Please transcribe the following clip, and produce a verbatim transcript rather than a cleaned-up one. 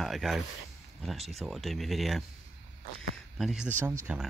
Ago, I actually thought I'd do my video, mainly because the sun's come out.